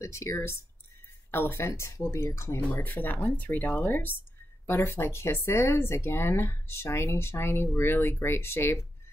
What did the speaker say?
The tears. Elephant will be your claim word for that one, $3. Butterfly Kisses, again, shiny, shiny, really great shape.